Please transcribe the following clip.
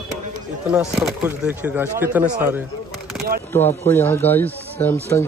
इतना सब कुछ देखिए गाइस, कितने सारे। तो आपको यहाँ गाइस सैमसंग।